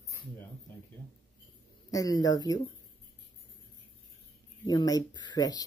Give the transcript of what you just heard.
Yeah, thank you. I love you. You're my precious.